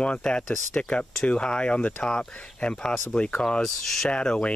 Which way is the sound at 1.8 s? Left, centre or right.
Left.